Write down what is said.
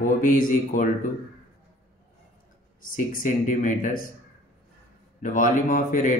OB is equal to 6 centimeters. The volume of a